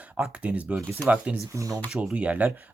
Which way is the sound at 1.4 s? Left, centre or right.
Right.